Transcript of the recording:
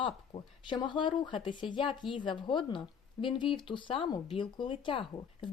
Лапку, що могла рухатися як їй завгодно, він вів ту саму білку-летягу.